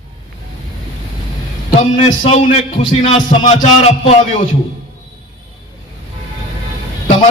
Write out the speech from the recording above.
તમને સૌને ખુશીના સમાચાર આપવા આવ્યો છું. તમારા